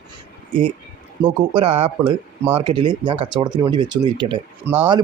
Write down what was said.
ഈ നോക്കൂ, ഒരു ആപ്പിൾ മാർക്കറ്റിൽ ഞാൻ കച്ചവടത്തിന് വേണ്ടി വെച്ചെന്ന് ഇരിക്കട്ടെ. 4.